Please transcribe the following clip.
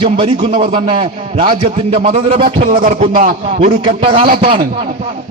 ഭരിക്കുന്നവർ തന്നെ രാജ്യത്തിന്റെ മതനിരപേക്ഷത തകർക്കുന്ന ഒരു കെട്ടകാലത്താണ്.